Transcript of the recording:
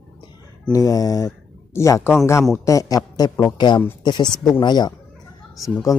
Nws ib yam koj nkag mus tej app tej program tej Facebook na yom. Xws mus koj.